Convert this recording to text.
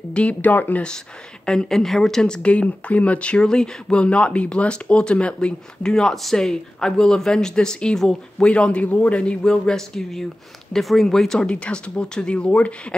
Deep darkness. An inheritance gained prematurely will not be blessed ultimately. Do not say, I will avenge this evil. Wait on the Lord and he will rescue you. Differing weights are detestable to the Lord,